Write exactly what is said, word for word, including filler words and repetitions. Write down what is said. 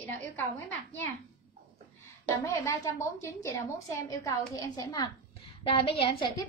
Chị nào yêu cầu mới mặc nha. Đầm này ba trăm bốn mươi chín, chị nào muốn xem yêu cầu thì em sẽ mặc. Rồi bây giờ em sẽ tiếp.